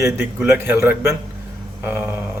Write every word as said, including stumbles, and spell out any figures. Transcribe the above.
এই দিকগুলো খেয়াল রাখবেন।